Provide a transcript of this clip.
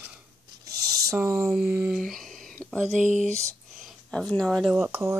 Some of these. I have no idea what card.